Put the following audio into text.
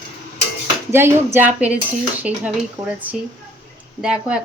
যাই হোক, যা পেরেছি সেইভাবেই করেছি। দেখো।